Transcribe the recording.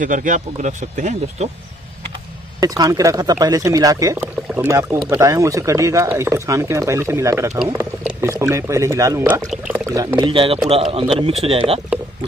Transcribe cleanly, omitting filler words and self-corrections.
करके आप रख सकते हैं दोस्तों। छान के रखा था पहले से मिला के, तो मैं आपको बताया हूँ वैसे करिएगा। इसको छान के मैं पहले से मिला के रखा हूँ, तो इसको मैं पहले हिला लूँगा, मिल जाएगा पूरा अंदर मिक्स हो जाएगा।